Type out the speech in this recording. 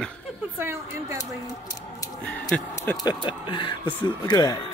Silent and deadly. Let's see, look at that.